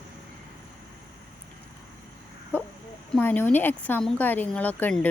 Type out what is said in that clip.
അപ്പോൾ മനുവിന് എക്സാമും കാര്യങ്ങളൊക്കെ ഉണ്ട്.